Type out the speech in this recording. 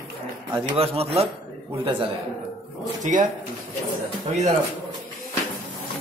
और रिवर्स मतलब उल्टा चलेगा, ठीक है। तो इधर आओ।